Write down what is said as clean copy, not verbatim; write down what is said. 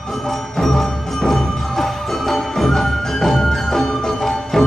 (no speech)